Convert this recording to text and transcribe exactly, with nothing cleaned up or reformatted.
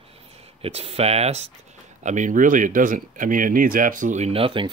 It's fast. I mean, really, it doesn't, I mean, it needs absolutely nothing.